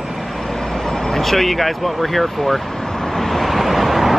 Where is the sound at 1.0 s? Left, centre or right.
Centre.